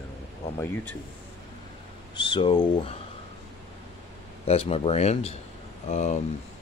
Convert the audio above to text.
On my YouTube. So that's my brand.